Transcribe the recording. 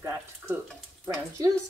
Got to cook brown just